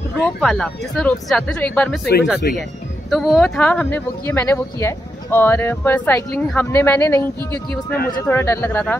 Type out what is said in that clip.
रोप वाला, जिससे रोप से जाते हैं, जो एक बार में स्विंग हो जाती है, तो वो था, हमने वो किया, मैंने वो किया है। और पर साइकिलिंग मैंने नहीं की क्योंकि उसमें मुझे थोड़ा डर लग रहा था।